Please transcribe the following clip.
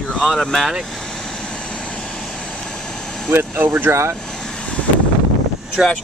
Your automatic with overdrive. Trash.